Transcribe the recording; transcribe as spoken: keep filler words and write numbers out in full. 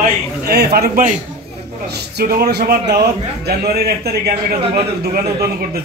ভাই, এই ফারুক ভাই, ছোট বড় সবার দাওয়াত, জানুয়ারির এক তারিখে আমি একটা দোকান দোকান উদ্বোধন করতে।